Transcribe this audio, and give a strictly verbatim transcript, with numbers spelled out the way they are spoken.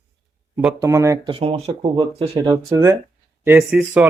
বর্তমানে একটা সমস্যা খুব হচ্ছে, সেটা হচ্ছে যে এসি চলে।